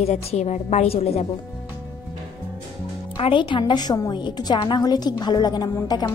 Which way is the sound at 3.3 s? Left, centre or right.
Left.